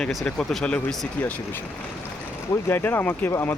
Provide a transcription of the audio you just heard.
গেছে, এটা কত সালে হয়েছে কি আসে বিষয়। ওই গাইডার আমাকে আমাদের।